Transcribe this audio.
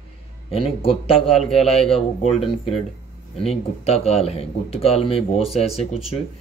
यानी गुप्ता काल कहलाएगा वो गोल्डन पीरियड, यानी गुप्ता काल है। गुप्त काल में बहुत से ऐसे कुछ